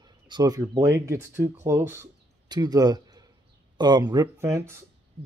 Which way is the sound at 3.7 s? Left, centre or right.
Centre.